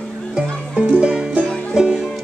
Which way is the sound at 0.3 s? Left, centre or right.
Right.